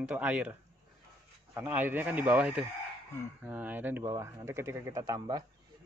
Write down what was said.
Untuk air, karena airnya kan di bawah itu. Nah, airnya di bawah. Nanti ketika kita tambah,